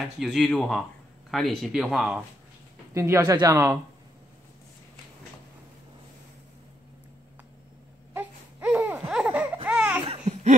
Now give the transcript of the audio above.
有记录哈，看脸型变化哦，电梯要下降喽。